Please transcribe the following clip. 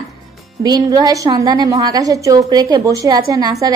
ভিন গ্রহের সন্ধানে মহাকাশে চোখ রেখে বসে আছে নাসার।